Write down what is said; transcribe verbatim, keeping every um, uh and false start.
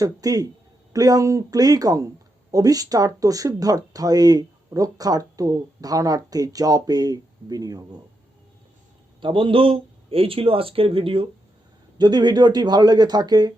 শক্তি ক্লিয়ং ক্লিকং অভীষ্টার্থ সিদ্ধার্থায়ে রক্ষার্থ ধারণার্থে জপে বিনিয়োগ। তা বন্ধু, এই ছিল আজকের ভিডিও। যদি ভিডিওটি ভালো লেগে থাকে।